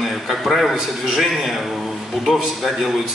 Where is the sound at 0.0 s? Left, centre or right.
Centre.